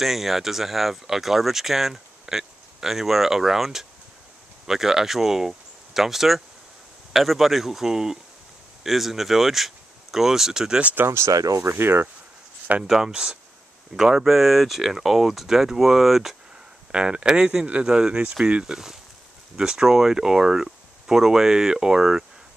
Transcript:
Thenia doesn't have a garbage can anywhere around, like an actual dumpster. Everybody who is in the village goes to this dump site over here and dumps garbage and old dead wood and anything that needs to be destroyed or put away or